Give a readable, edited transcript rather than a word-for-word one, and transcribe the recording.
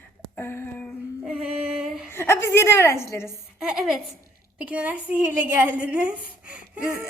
Biz yeni öğrencileriz. Evet. Peki neden sihirle geldiniz? Biz